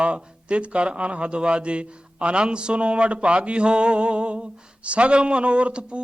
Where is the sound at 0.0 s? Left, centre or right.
Right.